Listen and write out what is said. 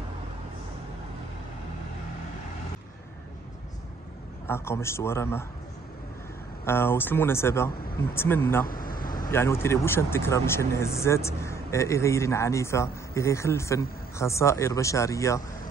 Aqa-wem mamec twaram. U s lmunasaba, netmenna, yeɛni, wa tiri bu ca n ttikrar n ca n lhezzat i ɣa yirin ɛanifa, i ɣa ixelfen xasa'ir bacariya.